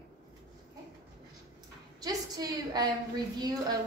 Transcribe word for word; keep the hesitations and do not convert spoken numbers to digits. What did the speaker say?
Okay. Just to um, review a